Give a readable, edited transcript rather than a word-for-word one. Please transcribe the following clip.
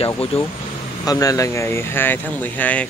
Chào cô chú. Hôm nay là ngày 2 tháng 12.